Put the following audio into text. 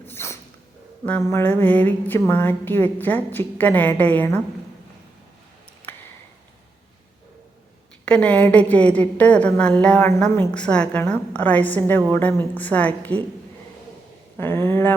നമ്മൾ വേവിച്ച് മാറ്റി വെച്ച ചിക്കൻ ആഡ് ചെയ്യണം. ചിക്കൻ ആഡ് ചെയ്തിട്ട് അത് നല്ലവണ്ണം മിക്സാക്കണം. റൈസിന്റെ കൂടെ മിക്സാക്കി നല്ല.